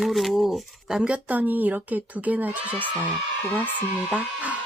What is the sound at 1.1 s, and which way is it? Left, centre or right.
Speech, right.